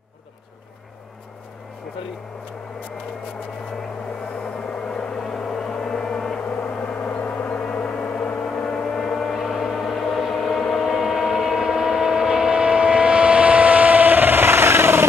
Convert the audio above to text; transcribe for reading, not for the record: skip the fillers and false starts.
Ferri.